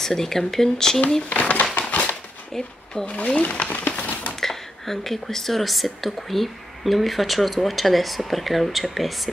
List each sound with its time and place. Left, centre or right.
0.0 s speech: centre
1.4 s a sound: left
2.5 s speech: centre
3.4 s speech: left
4.4 s a woman's voice: centre